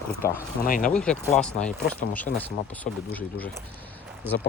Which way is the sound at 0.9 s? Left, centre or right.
Centre.